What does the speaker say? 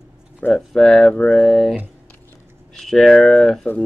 Brett Favre, Sheriff of